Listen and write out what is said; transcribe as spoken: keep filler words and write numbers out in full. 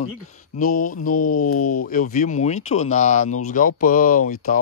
No, no, eu vi muito na, nos galpão e tal.